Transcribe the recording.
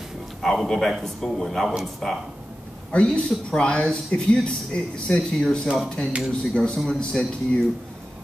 I would go back to school and I wouldn't stop. Are you surprised if you'd said to yourself 10 years ago, someone said to you,